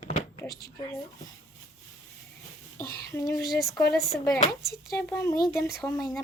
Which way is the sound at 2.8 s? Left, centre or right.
Left.